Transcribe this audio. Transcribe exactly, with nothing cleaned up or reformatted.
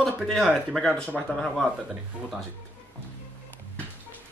Ota piti ihan hetki, mä käyn tuossa vaihtaa vähän vaatteita, niin puhutaan sitten.